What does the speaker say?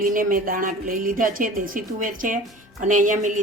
મેં દાણા લઈ લીધા છે, દેશી તુવેર છે. અને અહીંયા મેં